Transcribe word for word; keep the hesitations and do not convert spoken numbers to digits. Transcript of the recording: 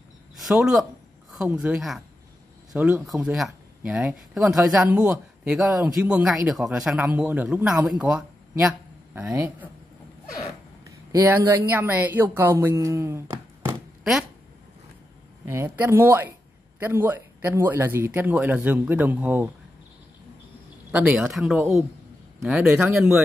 Số lượng không giới hạn, số lượng không giới hạn. Đấy. Thế còn thời gian mua thì các đồng chí mua ngay được hoặc là sang năm mua được, lúc nào mình có nhá. Đấy. Thì người anh em này yêu cầu mình test. Đấy, test nguội, test nguội, test nguội là gì? Test nguội là dùng cái đồng hồ ta để ở thang đo ôm. Đấy, để thang nhân mười.